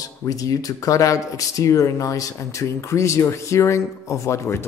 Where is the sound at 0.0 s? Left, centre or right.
Left.